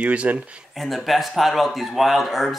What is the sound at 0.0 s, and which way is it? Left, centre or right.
Speech, right.